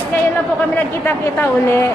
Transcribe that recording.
Ngayon lang po kami nagkita-kita uli.